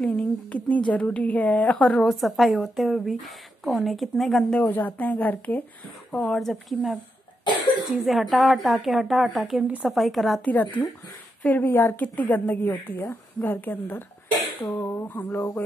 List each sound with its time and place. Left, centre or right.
0.1 s a woman's voice: left
2.0 s a woman's voice: centre
4.6 s speech: left
6.1 s speech: centre
7.9 s a woman's voice: centre
9.7 s a woman's voice: right
9.9 s a woman's voice: centre
10.4 s a woman's voice: left
14.8 s a sound: left
15.0 s speech: left